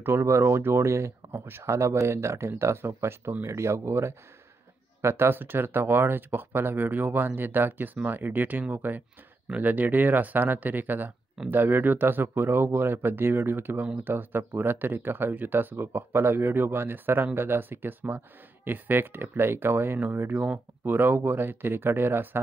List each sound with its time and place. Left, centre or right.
0.0 s speech: right
1.4 s speech: right
1.7 s speech: right
3.4 s speech: right
5.0 s speech: right